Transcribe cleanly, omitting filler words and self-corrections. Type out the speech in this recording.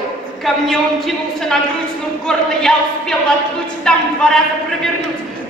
Ко мне он кинулся на грудь, но в горло я успел воткнуть и там два раза провернуть.